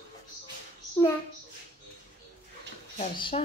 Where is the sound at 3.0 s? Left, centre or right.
Centre.